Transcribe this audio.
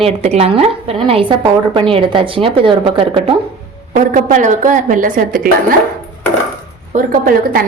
எடுத்துக்கலாங்க. பாருங்க, நைஸாக பவுடர் பண்ணி எடுத்தாச்சுங்க. இப்போ இது ஒரு பக்கம் இருக்கட்டும். ஒரு கப் அளவுக்கு வெல்லம் சேர்த்துக்கலாங்க. ஒரு கப் அளவுக்கு தண்ணி.